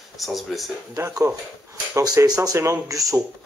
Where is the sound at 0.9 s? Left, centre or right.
Right.